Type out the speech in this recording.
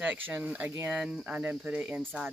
Section again, I then put it inside.